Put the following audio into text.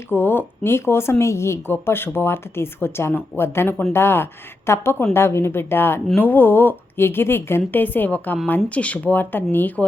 నీకోసమే ఈ గొప్ప శుభవార్త తీసుకొచ్చాను. వద్దనకుండా తప్పకుండా వినుబిడ్డ. నువ్వు ఎగిరి గంతేసే ఒక మంచి శుభవార్త.